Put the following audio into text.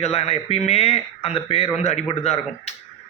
தான். ஏன்னா எப்பயுமே அந்த பேர் வந்து அடிபட்டு தான் இருக்கும்.